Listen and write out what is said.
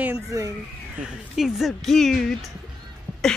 Dancing. He's so cute.